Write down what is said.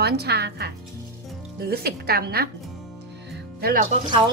อนชาค่ะ หรือ 10 กรัมนะ แล้วเราก็เคล้า